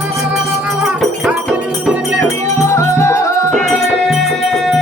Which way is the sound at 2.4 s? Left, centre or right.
Left.